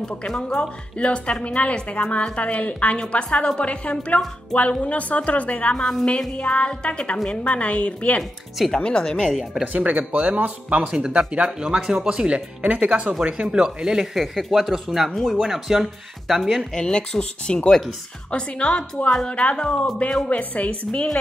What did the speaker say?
Pokémon Go, los terminales de gama alta del año pasado, por ejemplo, o algunos otros de gama media alta que también van a ir bien. Sí, también los de media, pero siempre que podemos vamos a intentar tirar lo máximo posible. En este caso, por ejemplo, el LG G4 es una muy buena opción, también el Nexus 5X. O si no, tu adorado BV6000.